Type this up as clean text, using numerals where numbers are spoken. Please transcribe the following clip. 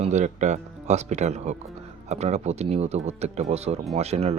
সুন্দর একটা হসপিটাল হোক। আপনারা প্রতিনিয়ত প্রত্যেকটা বছর মহসিনুল।